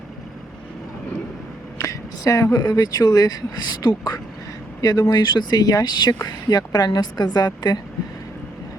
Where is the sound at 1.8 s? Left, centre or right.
Left.